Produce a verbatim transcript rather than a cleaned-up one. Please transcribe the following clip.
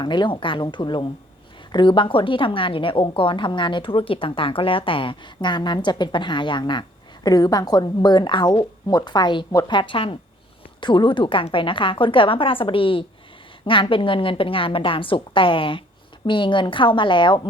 ในเรื่องของการลงทุนลง หรือบางคนที่ทำงานอยู่ในองค์กรทำงานในธุรกิจต่างๆ ก็แล้วแต่งานนั้นจะเป็นปัญหาอย่างหนัก หรือบางคน burnout หมดไฟ หมด passion ถูลู่ถูกังไปนะคะ คนเกิดวันพฤหัสบดี งานเป็นเงินเงินเป็นงานบันดาลสุขแต่ มีเงินเข้ามาแล้ว